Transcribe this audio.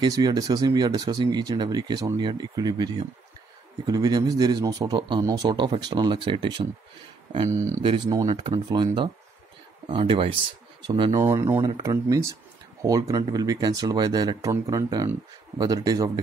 Case we are discussing each and every case only at equilibrium. Equilibrium is there is no sort of external excitation and there is no net current flow in the device. So no net current means hole current will be cancelled by the electron current, and whether it is of